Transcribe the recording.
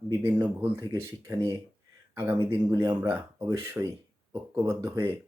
বিভিন্ন ভুল থেকে শিক্ষা নিয়ে আগামী দিনগুলি আমরা অবশ্যই ঐক্যবদ্ধ হয়ে।